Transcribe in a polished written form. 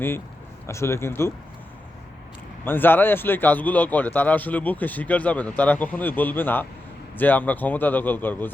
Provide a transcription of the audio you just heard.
আসলে কিন্তু মানে যারাই আসলে এই কাজগুলো করে তারা আসলে মুখে স্বীকার যাবে না, তারা কখনোই বলবে না যে আমরা ক্ষমতা দখল করব।